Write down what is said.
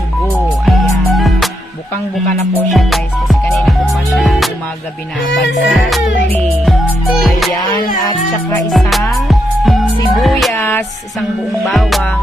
Munggo. Ayan. Bukang-buka na po siya, guys, kasi kanina ko pa siya ng umaga binabad sa tubig. Ayan. At saka isang sibuyas, isang buong bawang.